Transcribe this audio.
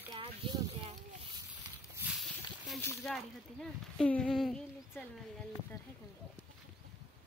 त्या आजी होत्या, त्यांचीच गाडी होती ना. गेली चल म्हणल्यानंतर, आहे का नाही?